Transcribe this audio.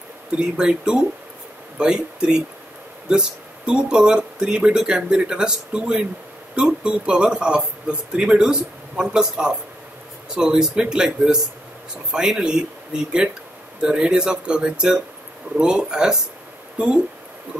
3 by 2 by 3. This 2 power 3 by 2 can be written as 2 into 2 power half. This 3 by 2 is 1 plus half. So we split like this. So finally we get the radius of curvature rho as 2 rho.